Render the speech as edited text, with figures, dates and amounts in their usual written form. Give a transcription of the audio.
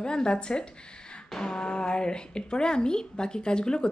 And that's it. আর এরপরে আমি বাকি কাজগুলো।